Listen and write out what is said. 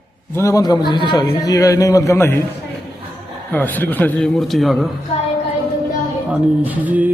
जुने बांधकाम म्हणजे ही जी काही नवीन बांधकाम नाही. हा श्रीकृष्णाची मूर्ती मागं आणि ही जी.